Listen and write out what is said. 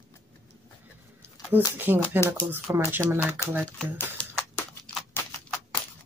Who's the King of Pentacles for my Gemini collective?